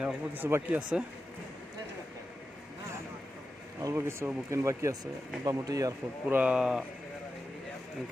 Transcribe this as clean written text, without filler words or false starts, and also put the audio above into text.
অল্প কিছু বাকি আছে, অল্প কিছু বুকিং বাকি আছে। মোটামুটি এয়ারপোর্ট পুরা।